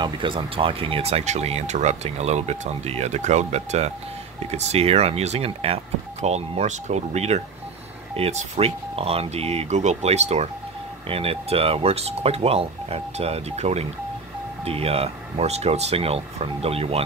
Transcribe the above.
Because I'm talking, it's actually interrupting a little bit on the code, but you can see here I'm using an app called Morse Code Reader. It's free on the Google Play Store, and it works quite well at decoding the Morse code signal from W1.